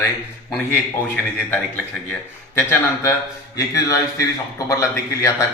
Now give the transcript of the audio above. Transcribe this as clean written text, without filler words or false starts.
आहे, म्हणून ही एक पाऊस येण्याची तारीख लक्षात घ्या. त्याच्यानंतर 21, 22, 23 ऑक्टोबरला देखील या तारखेला.